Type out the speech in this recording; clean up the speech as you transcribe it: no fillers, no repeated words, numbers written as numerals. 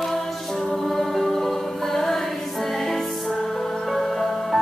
Watch over his bedside.